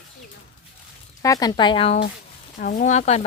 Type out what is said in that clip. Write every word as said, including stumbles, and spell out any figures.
พากันไปเอาเอางัวก่อน.